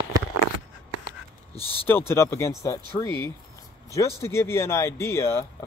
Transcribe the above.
Just stilted up against that tree just to give you an idea of